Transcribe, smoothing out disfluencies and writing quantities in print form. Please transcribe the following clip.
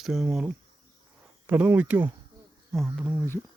മാറും. പെട്ടെന്ന് കുളിക്കുമോ? ആ, പെട്ടെന്ന് കുളിക്കും.